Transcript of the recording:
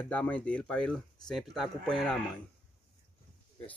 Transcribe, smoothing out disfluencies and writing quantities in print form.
Da mãe dele, para ele sempre estar acompanhando a mãe.